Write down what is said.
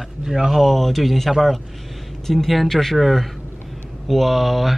然后就已经下班了。今天这是我。